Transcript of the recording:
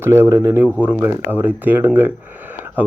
அவரை நினைவு கூறுங்கள், அவரை தேடுங்கள்.